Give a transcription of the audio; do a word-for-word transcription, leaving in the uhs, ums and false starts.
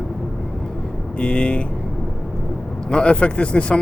I no efekt jest niesamowity.